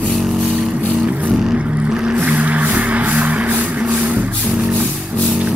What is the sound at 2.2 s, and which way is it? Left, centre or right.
Music, right.